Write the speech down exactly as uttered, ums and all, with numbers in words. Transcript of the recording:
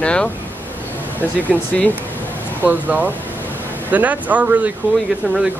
Now, as you can see, it's closed off. The nets are really cool. You get some really cool